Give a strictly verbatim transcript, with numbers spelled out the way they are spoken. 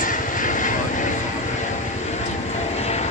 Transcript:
You are your father.